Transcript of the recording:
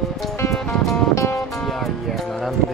いやいや、並んで。